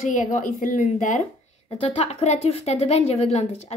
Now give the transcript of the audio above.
Jego i cylinder, no to to akurat już wtedy będzie wyglądać.